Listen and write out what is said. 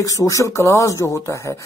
एक social class जो होता है।